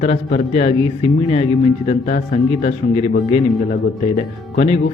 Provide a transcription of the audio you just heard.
ಸ್ಪರ್ಧೆಯಾಗಿ ಸಿಮ್ಮಿಣಿಯಾಗಿ ಮಿಂಚಿದಂಥ ಸಂಗೀತ ಶೃಂಗೇರಿ ಬಗ್ಗೆ ನಿಮಗೆಲ್ಲ ಗೊತ್ತೇ ಇದೆ. ಕೊನೆಗೂ.